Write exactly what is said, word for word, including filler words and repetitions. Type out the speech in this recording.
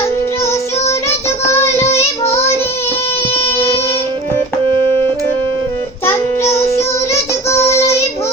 চন্দ্র সূরজ গলই ভরে, চন্দ্র সূরজ গলই।